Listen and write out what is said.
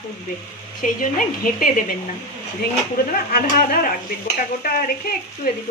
উঠবে, সেই জন্য ঘেঁটে দেবেন না, ভেঙে পুরো দেবেন, আধা আধা রাখবেন, গোটা গোটা রেখে একটু এদিক।